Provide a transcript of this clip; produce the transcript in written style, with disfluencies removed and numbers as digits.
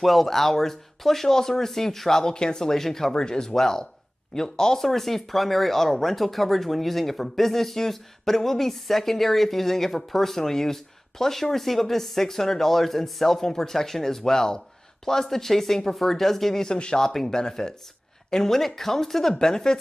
12 hours, plus you'll also receive travel cancellation coverage as well. You'll also receive primary auto rental coverage when using it for business use, but it will be secondary if using it for personal use. Plus you'll receive up to $600 in cell phone protection as well. Plus the Chase Ink Preferred does give you some shopping benefits. And when it comes to the benefits,